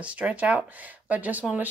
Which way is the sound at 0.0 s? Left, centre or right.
Right.